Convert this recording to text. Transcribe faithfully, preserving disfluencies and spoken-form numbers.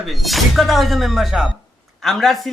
ঠিক কথা হয়েছে মেম্বার সাহেব, আমরা।